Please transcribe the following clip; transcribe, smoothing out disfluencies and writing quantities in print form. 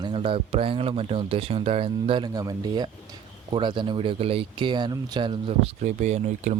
നിങ്ങളുടെ അഭിപ്രായങ്ങളും മറ്റും ഉദ്ദേശങ്ങളും താഴെ എന്തായാലും കമൻറ്റ് ചെയ്യുക. കൂടാതെ തന്നെ വീഡിയോക്ക് ലൈക്ക് ചെയ്യാനും ചാനൽ സബ്സ്ക്രൈബ് ചെയ്യാനും ഒരിക്കലും.